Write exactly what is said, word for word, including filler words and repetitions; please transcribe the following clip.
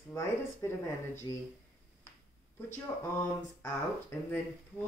Slightest bit of energy. Put your arms out and then pull.